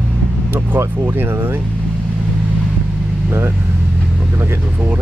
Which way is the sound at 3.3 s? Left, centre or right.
Right.